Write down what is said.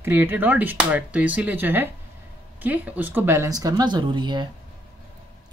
Created और destroyed. तो इसीलिए जो है कि उसको बैलेंस करना ज़रूरी है।